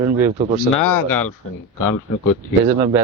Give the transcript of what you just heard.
বিরক্ত করছে? না, গার্লফ্রেন্ড করছি। এই জন্য।